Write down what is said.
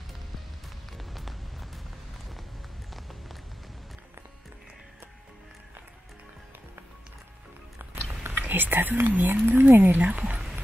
Está durmiendo en el agua.